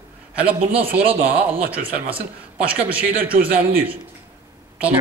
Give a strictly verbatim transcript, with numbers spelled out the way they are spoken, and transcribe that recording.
Hələ bundan sonra da Allah göstərməsin, başqa bir şeylər gözlənilir.